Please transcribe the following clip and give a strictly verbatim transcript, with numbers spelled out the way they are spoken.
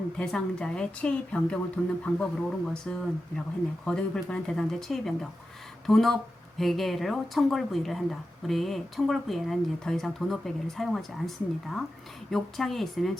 대상자의 체위 변경을 돕는 방법으로 옳은 것은 이라고 했네요. 거동이 불편한 대상자의 체위 변경. 도넛 베개로 천골 부위를 한다. 우리 천골 부위에는 이제 더 이상 도넛 베개를 사용하지 않습니다. 욕창에 있으면.